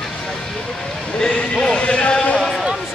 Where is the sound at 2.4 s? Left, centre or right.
Centre.